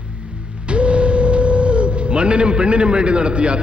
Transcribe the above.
മണ്ണിനും പെണ്ണിനും വേണ്ടി നടത്തിയ.